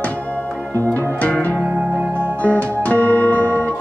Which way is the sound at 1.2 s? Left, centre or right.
Left.